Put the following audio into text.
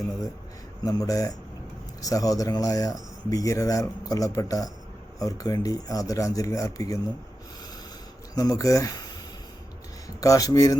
നമ്മുടെ സഹോദരങ്ങളായ ഭീകരരാൽ കൊല്ലപ്പെട്ട അവർക്ക് വേണ്ടി ആദരാഞ്ജലി അർപ്പിക്കുന്നു. നമുക്ക് കാശ്മീരിൽ.